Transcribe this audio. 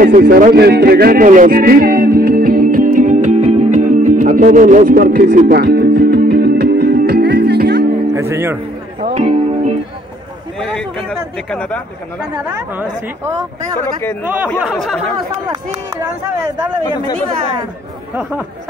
Se estarán entregando los kits a todos los participantes. El señor. Oh. De Canadá, de Canadá. ¿Canadá? Ah, sí. Oh, venga. Solo que no voy a hablar español. No, solo así, vamos a darle bienvenida.